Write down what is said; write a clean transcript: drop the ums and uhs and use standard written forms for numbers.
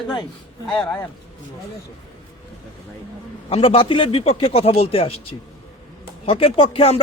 আমরা বাতিলের বিপক্ষে কথা বলতে আসছি, হকের পক্ষে আমরা।